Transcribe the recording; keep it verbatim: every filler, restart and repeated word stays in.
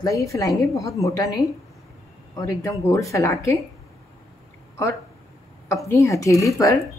पतला ही फैलाएंगे, बहुत मोटा नहीं, और एकदम गोल फैला के और अपनी हथेली पर।